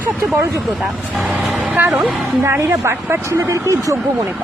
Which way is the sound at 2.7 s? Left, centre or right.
Right.